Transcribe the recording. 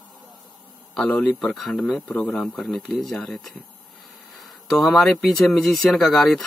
अलौली प्रखंड में प्रोग्राम करने के लिए जा रहे थे। तो हमारे पीछे म्यूजिशियन का गाड़ी था।